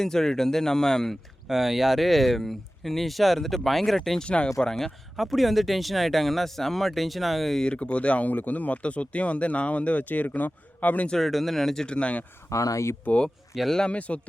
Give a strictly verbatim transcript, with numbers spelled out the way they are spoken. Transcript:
சொல்லிட்டு வந்து நம்ம யார் நிஷா இருந்துட்டு பயங்கர டென்ஷன் ஆக போகிறாங்க. அப்படி வந்து டென்ஷன் ஆகிட்டாங்கன்னா செம்ம டென்ஷனாக இருக்க போது அவங்களுக்கு வந்து மொத்த சொத்தையும் வந்து நான் வந்து வச்சே இருக்கணும் அப்படின்னு சொல்லிட்டு வந்து நினச்சிட்டு இருந்தாங்க. ஆனால் இப்போது எல்லாமே சொத்து.